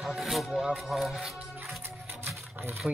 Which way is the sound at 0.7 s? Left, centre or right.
Centre.